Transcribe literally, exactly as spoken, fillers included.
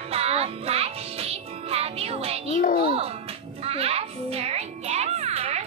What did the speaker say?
Black sheep, have you any wool? Yes, sir, yes, sir.